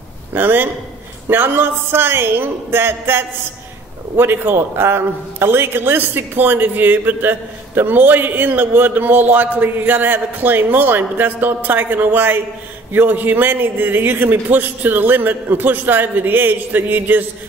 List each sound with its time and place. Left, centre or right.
0.3 s a man's voice: right